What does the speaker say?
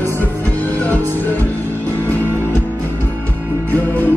If you don't stay, go.